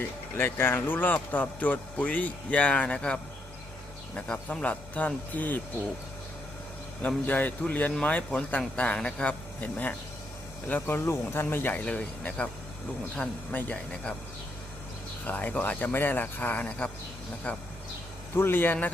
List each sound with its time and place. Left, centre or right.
0.3 s speech: left
7.3 s speech: left
11.5 s speech: left
13.5 s speech: left
15.2 s speech: left
18.3 s speech: left